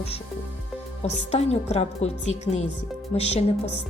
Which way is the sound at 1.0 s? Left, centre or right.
Left.